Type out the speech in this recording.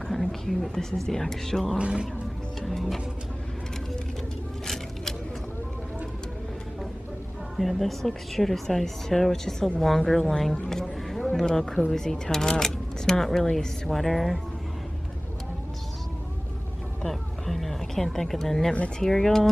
Kind of cute. This is the extra large. Yeah, this looks true to size too. It's just a longer length, little cozy top. It's not really a sweater. It's that kind of, I can't think of the knit material.